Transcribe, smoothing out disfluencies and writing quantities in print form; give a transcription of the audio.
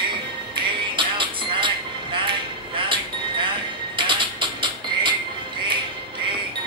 Now it's 9, 9, 9, 9, 9, 8, 8, 8.